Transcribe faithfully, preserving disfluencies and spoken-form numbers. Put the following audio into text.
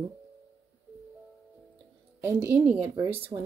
And ending at verse twenty.